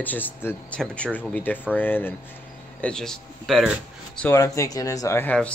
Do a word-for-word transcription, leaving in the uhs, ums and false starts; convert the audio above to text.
It's just the temperatures will be different and it's just better. So what I'm thinking is I have